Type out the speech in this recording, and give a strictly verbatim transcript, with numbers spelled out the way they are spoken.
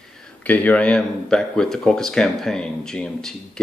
Okay, here I am back with the Caucasus Campaign, G M T.